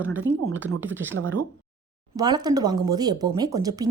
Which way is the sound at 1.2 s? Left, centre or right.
Right.